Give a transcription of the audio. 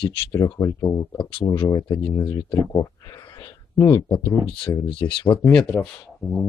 24-вольтовую обслуживает один из ветряков. Ну и потрудится вот здесь. Ваттметров у